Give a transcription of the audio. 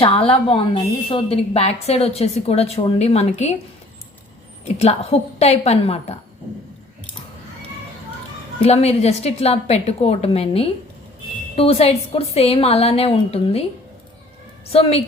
చాలా బాగుందండి. సో దీనికి బ్యాక్ సైడ్ వచ్చేసి కూడా చూడండి, మనకి ఇట్లా హుక్ టైప్ అన్నమాట. ఇలా మీరు జస్ట్ ఇట్లా పెట్టుకోవటమేని. టూ సైడ్స్ కూడా సేమ్ అలానే ఉంటుంది. సో మీకు.